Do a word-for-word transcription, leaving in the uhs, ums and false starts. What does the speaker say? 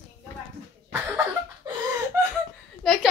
Go back to the kitchen. Next.